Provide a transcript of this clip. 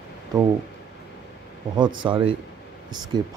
तो बहुत सारे इसके।